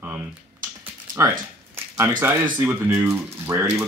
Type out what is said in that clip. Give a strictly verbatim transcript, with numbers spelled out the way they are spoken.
Um, all right. I'm excited to see what the new rarity looks